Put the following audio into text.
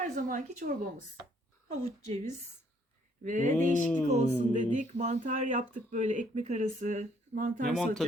Her zamanki çorbamız. Havuç ceviz ve değişiklik olsun dedik. Mantar yaptık böyle ekmek arası. Mantar Ne mantarı?